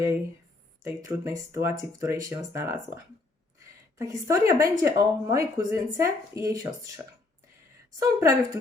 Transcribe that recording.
Jej w tej trudnej sytuacji, w której się znalazła. Ta historia będzie o mojej kuzynce i jej siostrze. Są prawie w tym